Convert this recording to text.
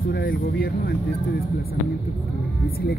Del gobierno ante este desplazamiento que es ilegal.